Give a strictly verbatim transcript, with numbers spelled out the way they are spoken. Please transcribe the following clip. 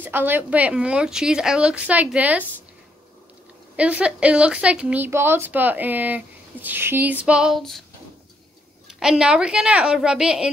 A little bit more cheese. It looks like this. It looks, it looks like meatballs, but uh, it's cheese balls. And now we're gonna uh, rub it in.